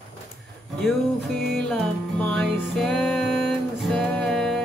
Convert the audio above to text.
You fill up my senses.